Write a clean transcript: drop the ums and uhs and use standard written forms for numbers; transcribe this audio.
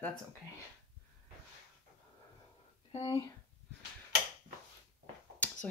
That's okay. Okay. So